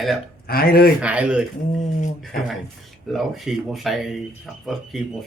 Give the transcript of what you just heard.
แล้ว หายเลย หายเลย โอ้ครับผม เราขี่มอเตอร์ไซค์ขับรถขี่มอ